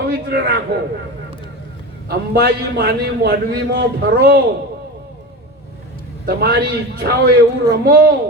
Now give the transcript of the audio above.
પવિત્ર રાખો. અંબાજી માની મોડવીમાં ફરો, તમારી ઈચ્છાઓ એવું રમો.